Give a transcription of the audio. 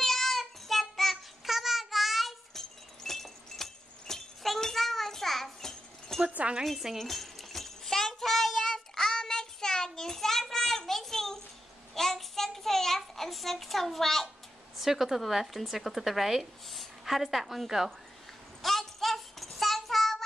Come on, guys. Sing song with us. What song are you singing? Center left, all mixing, and center wishing, circle left and circle right. Circle to the left and circle to the right. How does that one go? Like this. Center.